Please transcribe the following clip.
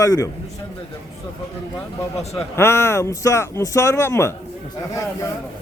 Görüyorum. Yunus Emre'de Mustafa Irmak'ın babası. Ha, Musa Irmak mı? Evet ya.